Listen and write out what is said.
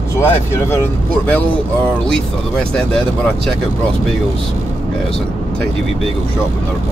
So if you're ever in Portobello or Leith or the West End of Edinburgh, check out Bross Bagels. It's a tidy wee bagel shop and they're